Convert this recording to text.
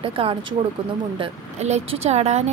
കാണിച്ചു കൊടുക്കുന്നുമുണ്ട്. ലച്ചു ചാടാനായിട്ട്.